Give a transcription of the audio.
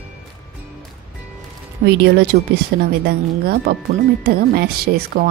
వీడియోలో చూపిస్తున్న విధంగా పప్పును మెత్తగా మ్యాష్ చేసుకోవాలి.